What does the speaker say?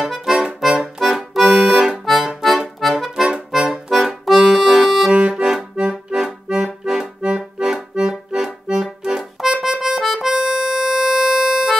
(no speech)